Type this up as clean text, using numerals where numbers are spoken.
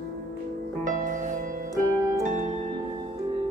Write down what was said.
(no speech)